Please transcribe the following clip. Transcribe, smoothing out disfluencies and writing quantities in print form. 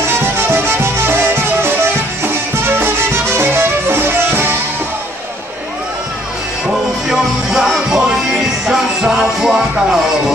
Zapłakał.